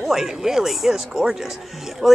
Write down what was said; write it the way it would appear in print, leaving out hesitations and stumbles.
Boy, he really is gorgeous. Well,